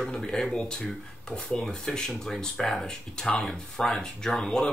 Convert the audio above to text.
You're going to be able to perform efficiently in Spanish, Italian, French, German, whatever.